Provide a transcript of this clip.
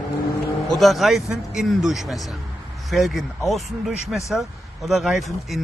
O da Reifeninnendurchmesser. Felgen Außendurchmesser oder Reifen.